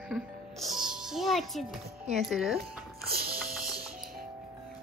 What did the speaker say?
匂いする。匂いする？